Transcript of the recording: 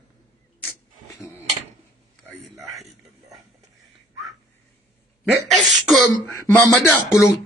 La ilaha illallah. Mais est-ce que Mamadi a kolon?